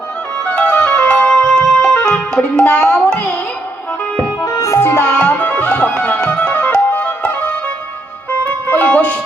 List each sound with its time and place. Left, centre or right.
0.7 s music: centre
4.4 s music: left
5.0 s music: centre